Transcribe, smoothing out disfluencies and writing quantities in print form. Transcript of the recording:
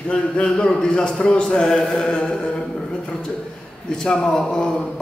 Delle loro disastrose diciamo,